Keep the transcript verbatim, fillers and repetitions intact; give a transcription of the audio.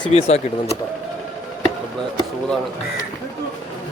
പീസാക്കി ഇടുന്നുണ്ട് കേട്ടോ. ബ്ലാക്ക് സൂതാണ്.